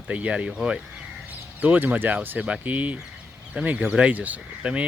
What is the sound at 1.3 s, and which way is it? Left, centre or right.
Speech, right.